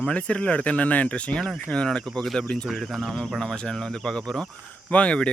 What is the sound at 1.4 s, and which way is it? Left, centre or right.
Speech, centre.